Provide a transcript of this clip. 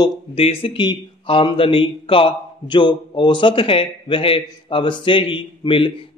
देश की आमदनी का जो औसत है वह अवश्य ही मिल।